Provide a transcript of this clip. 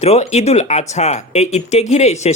ঈদুল আজহা। এই ঈদকে ঘিরে শেষ।